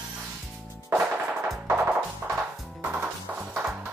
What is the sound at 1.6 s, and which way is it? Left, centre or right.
Music, centre.